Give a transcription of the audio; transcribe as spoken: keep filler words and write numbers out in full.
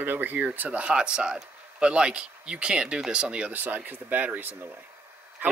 It over here to the hot side. But like, you can't do this on the other side because the battery's in the way.